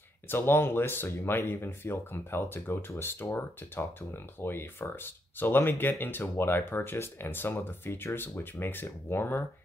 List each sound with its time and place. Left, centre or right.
0.3 s speech: left